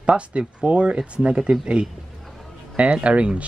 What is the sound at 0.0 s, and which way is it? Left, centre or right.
Speech, right.